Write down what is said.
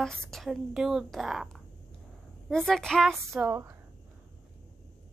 Can do that. There's a castle.